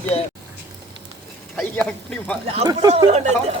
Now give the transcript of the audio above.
கையா அப்படி. அப்படிதான்.